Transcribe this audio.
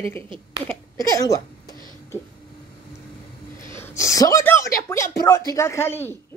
Dekat, dekat, dekat dengan gua. Sodok dia punya perut tiga kali.